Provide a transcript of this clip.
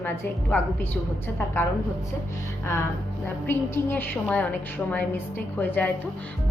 মাঝে একটু আগু পিছু হচ্ছে, তার কারণ হচ্ছে প্রিন্টিংয়ের সময় অনেক সময় মিস্টেক হয়ে যায়, তো।